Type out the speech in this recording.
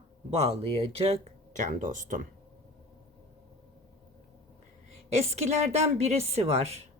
bağlayacak can dostum. Eskilerden birisi var.